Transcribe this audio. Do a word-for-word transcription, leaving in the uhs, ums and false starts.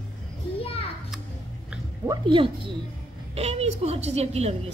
What yucky? Amy इसको हर चीज़ यकी लग रही है।